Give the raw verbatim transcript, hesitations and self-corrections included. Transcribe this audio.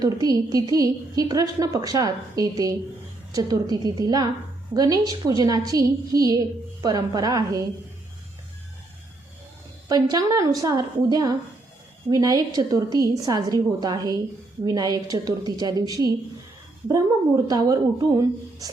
चतुर्थी तिथी ही कृष्ण पक्षात येते. चतुर्थी तिथीला गणेश पूजनाची ही एक परंपरा आहे. पंचांगानुसार उद्या विनायक चतुर्थी साजरी होत आहे. विनायक चतुर्थीच्या दिवशी ब्रह्ममुहूर्तावर उठून.